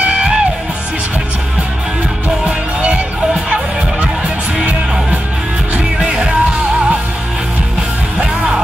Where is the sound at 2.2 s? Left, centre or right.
Right.